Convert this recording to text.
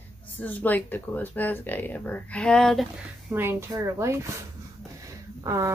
This is like the coolest mask I ever had in my entire life.